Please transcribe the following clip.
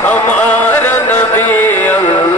हमारा नबी।